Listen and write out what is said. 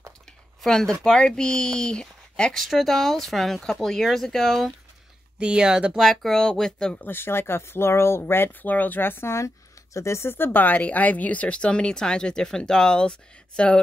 From the Barbie Extra dolls from a couple years ago. The black girl with the, she like a floral, red floral dress on. So this is the body. I've used her so many times with different dolls. So